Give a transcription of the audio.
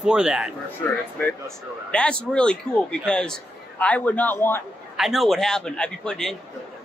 For that. For sure, it's made industrial. That's really cool because I would not want, I know what happened. I'd be putting in.